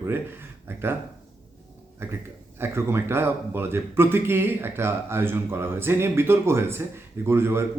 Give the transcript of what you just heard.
করে একরকম একটা বলা যায় প্রতীকী একটা আয়োজন করা হয়েছে। এ নিয়ে বিতর্ক হয়েছে। এই গরু জবাইয়ের।